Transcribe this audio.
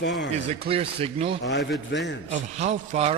Is a clear signal I've advanced of how far.